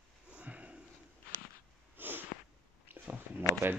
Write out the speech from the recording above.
Fucking knobhead.